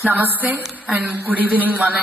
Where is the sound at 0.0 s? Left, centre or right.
Right.